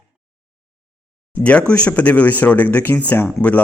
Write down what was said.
Дякую, що подивились ролик до кінця. Будь ласка.